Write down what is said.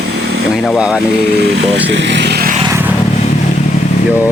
Yung hinawakan ni Bossing. Yung